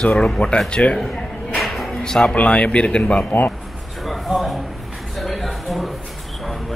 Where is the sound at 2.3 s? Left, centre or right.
Left.